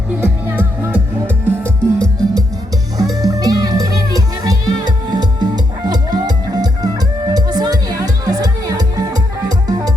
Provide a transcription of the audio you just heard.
ที่พัทยา แม่ที่เรียนดีแท้แม่ โอ้โห เอาซ้อนเดียวนะเอาซ้อนเดียวเนี่ย